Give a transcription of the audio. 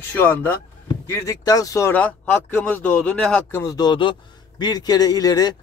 Şu anda girdikten sonra hakkımız doğdu. Ne hakkımız doğdu? Bir kere ileri.